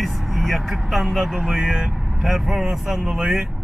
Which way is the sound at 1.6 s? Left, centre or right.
Centre.